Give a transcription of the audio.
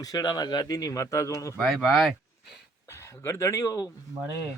ઉછેડાના ગાદીની માતા જોણું છું. ભાઈ ભાઈ. ગરદણીઓ. મળે.